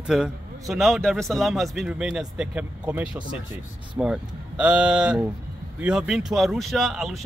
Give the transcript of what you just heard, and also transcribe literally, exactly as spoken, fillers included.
So now Dar es Salaam has been remained as the com- commercial city. Smart Uh, move. You have been to Arusha. Arusha.